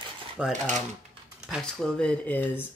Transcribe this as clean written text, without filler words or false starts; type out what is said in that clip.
But Paxlovid is